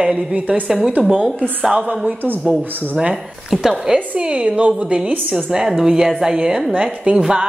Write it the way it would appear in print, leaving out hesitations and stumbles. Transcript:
Viu? Então isso é muito bom, que salva muitos bolsos, né? Então, esse novo Delicious, né, do Yes I Am, né, que tem